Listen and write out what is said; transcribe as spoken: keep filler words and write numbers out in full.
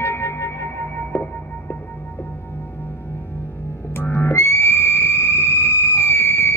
(no speech)